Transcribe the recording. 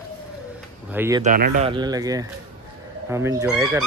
भाई ये दाना डालने लगे हैं, हम इंजॉय कर।